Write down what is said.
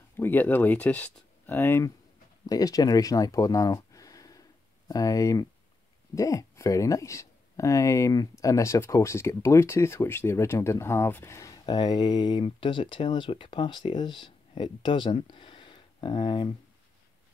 We get the latest generation iPod Nano. Yeah, very nice. And this of course has got Bluetooth, which the original didn't have. Does it tell us what capacity it is? It doesn't.